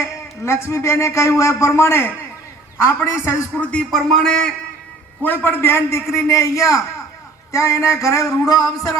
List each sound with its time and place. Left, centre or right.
0.0 s a man's voice: left
3.6 s speech: left
3.9 s a man's voice: centre
5.2 s a man's voice: left